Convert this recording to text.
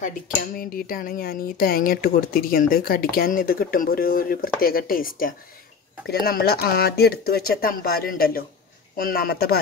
കടിക്കാൻ വേണ്ടിയിട്ടാണ് ഞാൻ ഈ തേങ്ങ ഇട്ട് കൊടുത്തിരിക്കുന്നത്. കടിക്കാൻ ഇത് കിട്ടുമ്പോൾ ഒരു പ്രത്യേക ടേസ്റ്റാണ്. പിന്നെ നമ്മൾ ആദ്യം എടുത്തു വെച്ച തമ്പാലുണ്ടല്ലോ, ഒന്നാമത്തെ പാൽ.